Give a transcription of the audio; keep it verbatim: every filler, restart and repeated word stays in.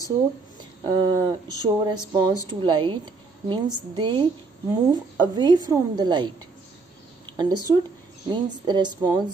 Also uh, show response to light, means they move away from the light. Understood? Means response.